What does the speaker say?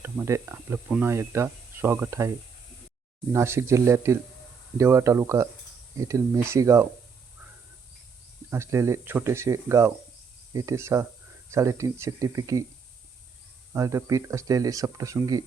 मध्ये आपलं पुन्हा एकदा स्वागत आहे. नाशिक जिल्ह्यातील देवळा तालुका येथील मेशी गाव असलेले छोटेसे गाव येथे 3.5 शक्तिपैकी अर्धपीठ असलेले सप्तशृंगी.